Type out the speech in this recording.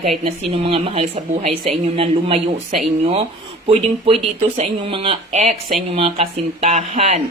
Kahit na sino mga mahal sa buhay sa inyo na lumayo sa inyo. Pwedeng pwede ito sa inyong mga ex, sa inyong mga kasintahan.